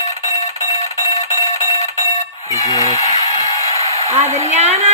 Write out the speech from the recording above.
Adriana.